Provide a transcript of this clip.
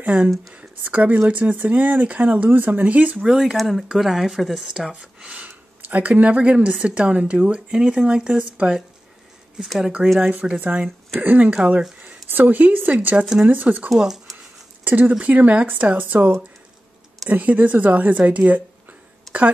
And Scruby looked and said, yeah, they kind of lose them. And he's really got a good eye for this stuff. I could never get him to sit down and do anything like this, but he's got a great eye for design and color. So he suggested, and this was cool, to do the Peter Max style. So, and this is all his idea.